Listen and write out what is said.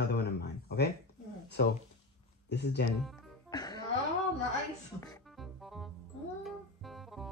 Another one of mine, okay? So, this is Jenny. Oh, nice.